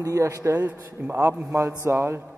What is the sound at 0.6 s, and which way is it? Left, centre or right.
A man's voice, right.